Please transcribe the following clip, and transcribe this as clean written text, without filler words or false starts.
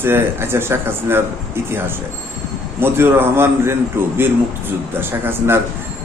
আচ্ছা, শেখ হাসিনার ইতিহাসে মতিউর রহমান রেন্টু বীর মুক্তিযোদ্ধা, শেখ হাসিনার।